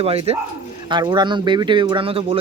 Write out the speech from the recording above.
বাড়িতে। আর ওড়ানো বেবি টেবি ওড়ানো তো বলে।